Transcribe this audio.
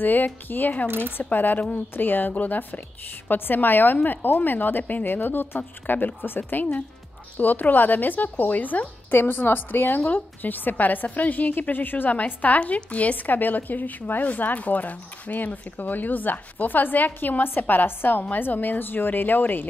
Aqui é realmente separar um triângulo na frente. Pode ser maior ou menor, dependendo do tanto de cabelo que você tem, né? Do outro lado a mesma coisa. Temos o nosso triângulo. A gente separa essa franjinha aqui pra gente usar mais tarde. E esse cabelo aqui a gente vai usar agora. Venha, meu filho, que eu vou lhe usar. Vou fazer aqui uma separação mais ou menos de orelha a orelha.